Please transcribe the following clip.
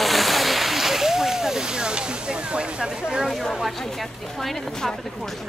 26.70, 26.70. You are watching Cassidy Klein at the top of the course.